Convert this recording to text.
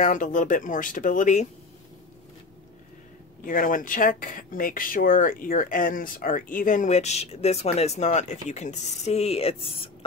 A little bit more stability. You're going to want to check, make sure your ends are even, which this one is not. If you can see, it's